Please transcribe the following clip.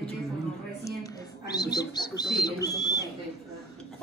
Teléfonos recientes. Aquí en esta. Sí, en.